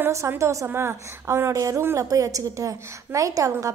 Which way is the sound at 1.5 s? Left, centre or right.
Right.